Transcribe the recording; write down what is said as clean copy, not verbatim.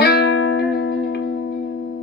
(no speech)